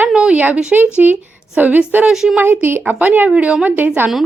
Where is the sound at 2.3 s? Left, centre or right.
Right.